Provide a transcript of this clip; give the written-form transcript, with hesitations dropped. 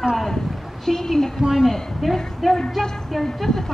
Changing the climate, there are justified.